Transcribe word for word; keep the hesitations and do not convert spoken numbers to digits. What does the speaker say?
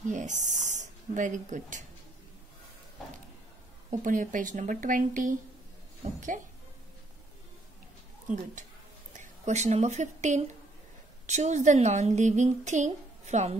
Yes, very good. Open your page number twenty. Okay, good. Question number fifteen. Choose the non-living thing from.